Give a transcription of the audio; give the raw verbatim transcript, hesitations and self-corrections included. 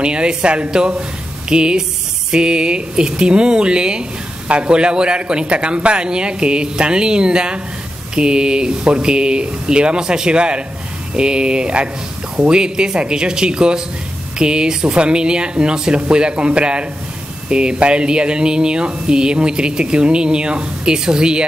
Comunidad de Salto que se estimule a colaborar con esta campaña que es tan linda, que, porque le vamos a llevar eh, a juguetes a aquellos chicos que su familia no se los pueda comprar eh, para el Día del Niño, y es muy triste que un niño esos días